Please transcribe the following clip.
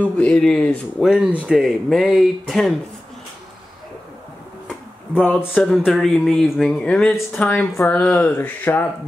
It is Wednesday, May 10th, about 7:30 in the evening, and it's time for another shop